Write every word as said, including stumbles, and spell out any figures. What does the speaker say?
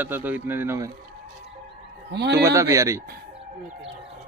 तो इतने दिनों में। हमारे तू बता बिहारी।